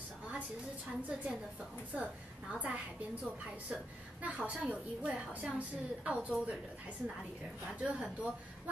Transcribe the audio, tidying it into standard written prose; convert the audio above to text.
时候，他其实是穿这件的粉红色，然后在海边做拍摄。那好像有一位好像是澳洲的人还是哪里人，反正就是很多。